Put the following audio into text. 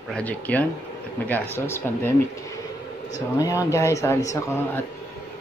Project yon at magastos, pandemic. So ngayon guys, alis ako at